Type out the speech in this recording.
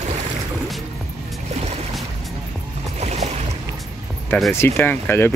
Tardecita, cayó el